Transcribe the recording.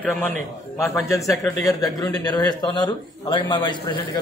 కార్యక్రమాన్ని మా పంచాయతీ సెక్రటరీ గారి దగ్గరుండి నిర్వహిస్తున్నారు. అలాగే మా వైస్ ప్రెసిడెంట్ గారు.